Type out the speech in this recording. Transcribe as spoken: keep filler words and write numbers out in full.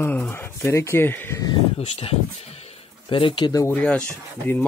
Pereche, ăștia. Pereche de uriaș din